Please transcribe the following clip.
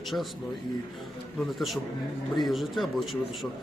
Чесно і, ну, не те, що мрія життя, бо очевидно, що.